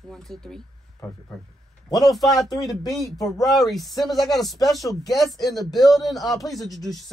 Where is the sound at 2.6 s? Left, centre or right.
Centre.